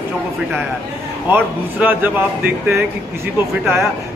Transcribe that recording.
बच्चों को फिट आया है। और दूसरा, जब आप देखते हैं कि किसी को फिट आया।